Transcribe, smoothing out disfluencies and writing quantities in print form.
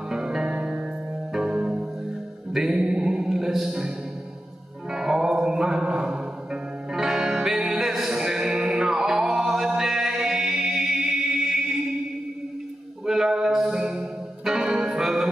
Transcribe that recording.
Been listening all the night long. Been listening all the day. Will I listen for the